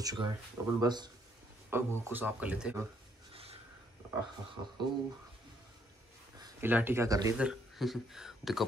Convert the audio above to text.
चुका है अपन बस अब मुँह को साफ कर लेते हैं। इलाटी क्या कर रही है इधर? देखो।